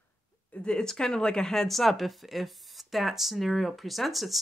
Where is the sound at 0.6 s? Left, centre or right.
Centre.